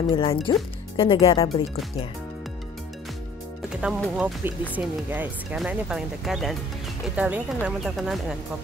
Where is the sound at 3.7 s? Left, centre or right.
Centre.